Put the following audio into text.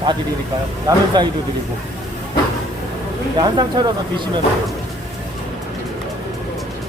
다 드리니까요. 라면 사이도 드리고. 네, 한상 차려서 드시면 돼요.